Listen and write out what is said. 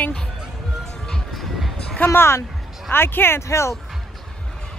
Come on, I can't help.